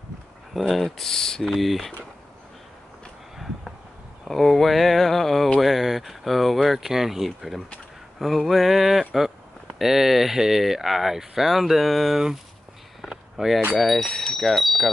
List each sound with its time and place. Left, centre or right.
0.6 s speech: centre
1.4 s speech: centre
4.2 s speech: centre
13.1 s a sound: centre
13.7 s speech: centre
14.2 s wind chime: centre